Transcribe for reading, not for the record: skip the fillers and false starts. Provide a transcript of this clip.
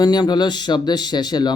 নিয়মটা হলো শব্দের শেষে।